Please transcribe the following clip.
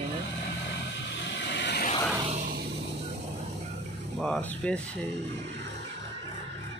Ba space.